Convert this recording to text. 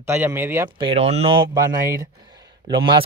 Talla media, pero no van a ir lo más.